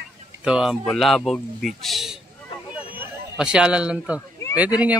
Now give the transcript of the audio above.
Ito ang Bulabog Beach. Pasyalan lang to. Pwede rin.